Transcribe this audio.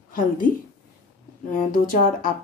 हल्दी, 2-4 आप।